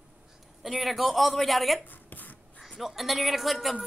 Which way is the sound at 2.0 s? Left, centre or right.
Left.